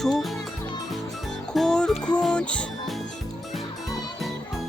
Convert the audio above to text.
Çok korkunç.